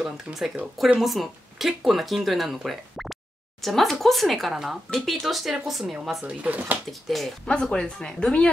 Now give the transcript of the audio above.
とかの時もそうやけど、これ持つの結構な筋トレになるのこれ。じゃあまずコスメからな。リピートしてるコスメをまずいろいろ買ってきて、まずこれですね、ルミア。